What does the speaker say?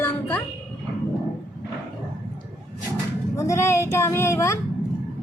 লঙ্কা। বন্ধুরা, এইটা আমি এবার